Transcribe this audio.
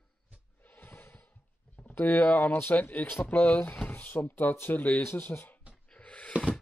Det er Anders And Ekstrablad, som der til læses.